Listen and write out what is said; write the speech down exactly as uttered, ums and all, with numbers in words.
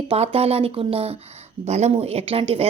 పాతాళానికి ఉన్న బలము ఎట్లాంటి.